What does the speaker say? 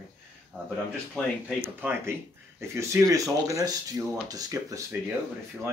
But I'm just playing Paper Pipey. If you're a serious organist, you'll want to skip this video, but if you like